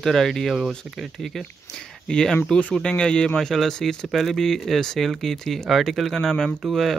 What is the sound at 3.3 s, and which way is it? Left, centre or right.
Speech, centre.